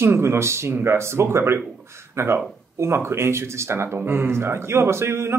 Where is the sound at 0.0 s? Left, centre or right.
Right.